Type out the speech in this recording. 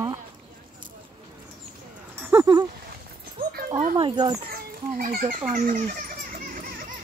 Oh my God. Oh my God, anne.